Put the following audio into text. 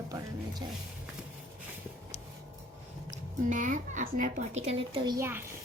পরানো যায়। ম্যাম, আপনার পটি কালার তৈয়ার।